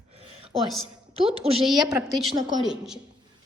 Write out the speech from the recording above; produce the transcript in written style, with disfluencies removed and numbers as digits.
Ось, тут уже є практично корінчик.